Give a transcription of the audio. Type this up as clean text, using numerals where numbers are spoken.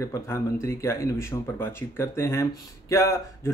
प्रधानमंत्री क्या इन विषयों पर बातचीत करते हैं? क्या जो